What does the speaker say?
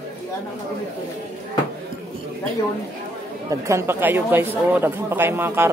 Daghan pa kayo, guys, oh, daghan pa kayo mga.